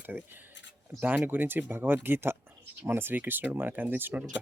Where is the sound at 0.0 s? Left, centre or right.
Right.